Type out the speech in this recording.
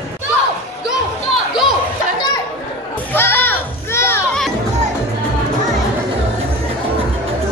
Go! Go! Go! Start! Go! Go!